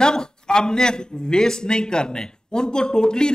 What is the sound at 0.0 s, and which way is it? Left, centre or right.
A man's voice, centre.